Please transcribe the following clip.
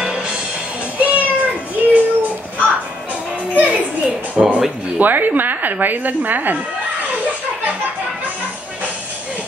And there you are. Good as new. Oh, yeah. Why are you mad? Why you look mad?